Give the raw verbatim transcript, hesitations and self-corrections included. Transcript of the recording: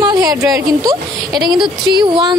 Hair dryer কিন্তু এটা কিন্তু থ্রি ওয়ান।